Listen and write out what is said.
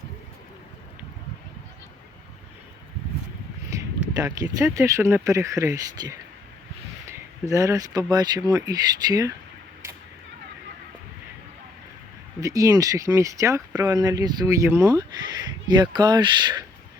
Так, і це те, що на перехресті. Зараз побачимо іще в інших місцях, проаналізуємо, яка ж.